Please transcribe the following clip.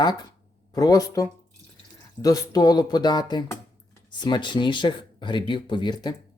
Так, просто до столу подати. Смачніших грибів, повірте,